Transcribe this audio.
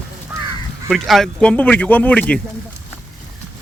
കൊമ്പ് പിടിക്ക്, കൊമ്പ് പിടിക്ക്.